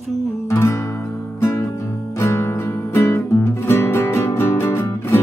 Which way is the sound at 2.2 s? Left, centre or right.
Left.